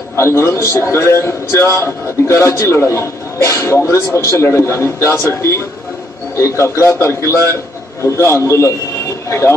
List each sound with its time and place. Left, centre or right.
0.2 s a man's voice: left